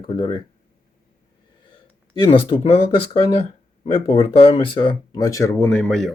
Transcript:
Кольори. І наступне натискання, ми повертаємося на червоний маяк.